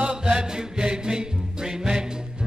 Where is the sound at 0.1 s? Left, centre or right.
Right.